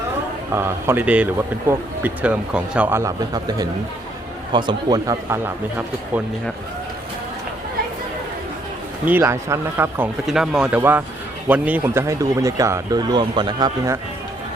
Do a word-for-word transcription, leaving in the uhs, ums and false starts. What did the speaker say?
Holiday หรือว่าเป็นพวกปิดเทอมของชาวอาหรับด้วยครับ จะเห็น พอสมควรครับอาหรับนี่ครับทุกคนนี่ฮะ มีหลายชั้นนะครับของแพลทินัมมอลล์แต่ว่าวันนี้ผมจะให้ดูบรรยากาศโดยรวมก่อนนะครับนี่ฮะ